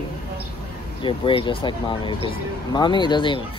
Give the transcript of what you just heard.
You're brave just like mommy, because mommy doesn't even.